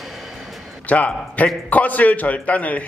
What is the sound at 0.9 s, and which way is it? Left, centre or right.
A man's voice, left.